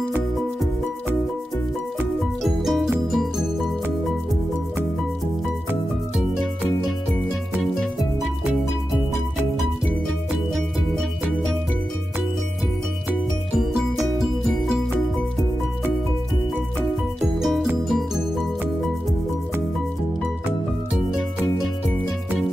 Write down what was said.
(no speech)